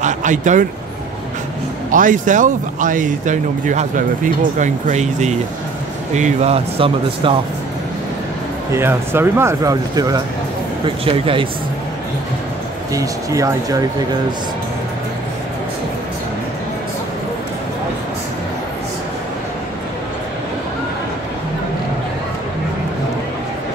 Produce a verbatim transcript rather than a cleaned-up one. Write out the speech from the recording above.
I, I don't, I self, I don't normally do Hasbro, but people are going crazy over some of the stuff here. So we might as well just do a quick showcase. These G I Joe figures.